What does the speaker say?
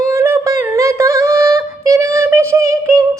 పూలు పండ్లతో నిన్ను అభిషేకించి.